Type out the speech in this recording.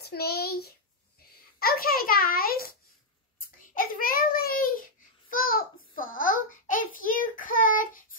Me. Okay guys, it's really thoughtful if you could.